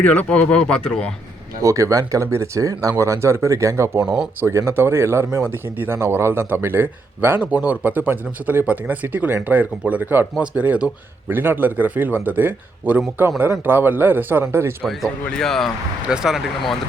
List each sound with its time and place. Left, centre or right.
0.0 s speech: centre
1.6 s speech: right
3.0 s speech: right
4.0 s speech: centre
4.4 s a man's voice: right
15.3 s speech: centre
16.0 s speech: centre